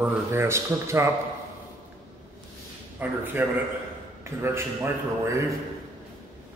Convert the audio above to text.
Burner gas cooktop, under cabinet convection microwave.